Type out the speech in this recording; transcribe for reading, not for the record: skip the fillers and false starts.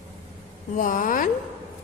1.